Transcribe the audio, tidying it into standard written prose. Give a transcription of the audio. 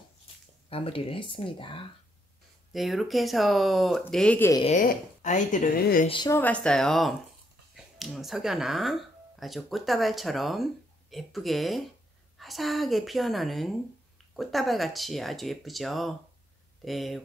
마무리를 했습니다. 네, 이렇게 해서 4개의 아이들을 심어봤어요. 석연화 아주 꽃다발처럼 예쁘게 화사하게 피어나는 꽃다발같이 아주 예쁘죠. 네.